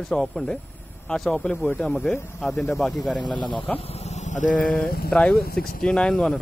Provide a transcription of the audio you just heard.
ഷോപ്പുണ്ട്. ആ ഷോപ്പിൽ പോയിട്ട് നമുക്ക് അതിന്റെ ബാക്കി കാര്യങ്ങളെല്ലാം നോക്കാം. അത് ഡ്രൈവ് 69 എന്ന് പറഞ്ഞിട്ട്.